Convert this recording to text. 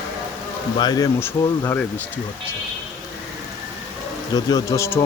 বাইরে মুষলধারে বৃষ্টি হচ্ছে, যদিও জ্যৈষ্ঠ।